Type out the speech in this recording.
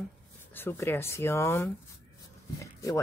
Su creación. Y bueno.